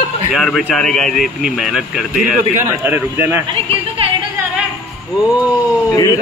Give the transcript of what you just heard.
यार बेचारे गाइस इतनी मेहनत करते हैं। गिल को दिखाना। अरे रुक जाना। अरे गिल तो कनाडा जा रहा है। ओ।